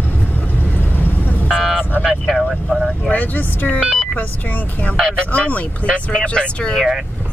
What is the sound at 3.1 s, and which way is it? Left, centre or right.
Speech, left.